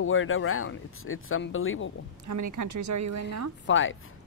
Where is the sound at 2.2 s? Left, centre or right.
Right.